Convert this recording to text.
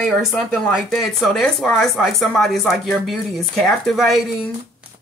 Or something like that. So that's why it's like somebody is like, your beauty is captivating.